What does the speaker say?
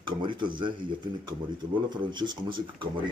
الكماريتا إزاي؟ هي فين الكماريتا؟ الولا فرانشيسكو ماسك الكماريتا.